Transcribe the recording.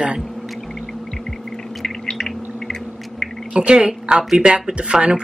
Done. Okay, I'll be back with the final